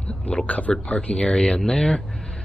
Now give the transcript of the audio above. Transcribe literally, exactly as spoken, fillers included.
A little covered parking area in there.